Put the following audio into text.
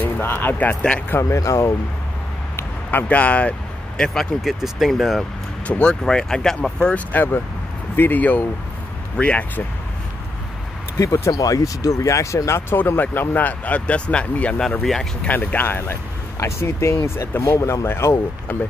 You know, I got that coming. I've got, if I can get this thing to work right, I got my first ever video reaction. People tell me, oh, you should do reaction. And I told them, like, no, I'm not, that's not me. I'm not a reaction kind of guy. Like, I see things at the moment, I'm like, oh, I mean,